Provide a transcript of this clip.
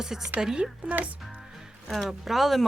Досить старі у нас. Брали,